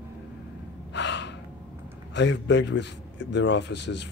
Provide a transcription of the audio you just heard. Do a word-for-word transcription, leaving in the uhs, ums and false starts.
I have begged with their offices.